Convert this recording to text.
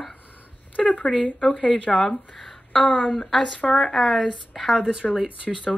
Did a pretty okay job. As far as how this relates to social